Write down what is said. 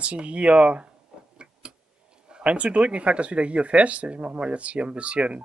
Hier einzudrücken. Ich halte das wieder hier fest. Ich mache mal jetzt hier ein bisschen.